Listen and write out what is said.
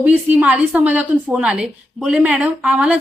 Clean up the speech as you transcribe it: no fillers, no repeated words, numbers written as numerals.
OBC, माळी समाजातून phone आले, बोले, मॅडम, आम्हाला.